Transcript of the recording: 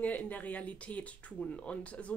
In der Realität tun. Und so